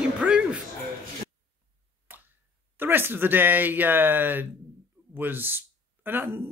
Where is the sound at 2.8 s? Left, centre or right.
Right.